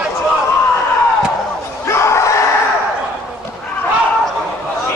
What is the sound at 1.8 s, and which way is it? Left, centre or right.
Battle cry, left.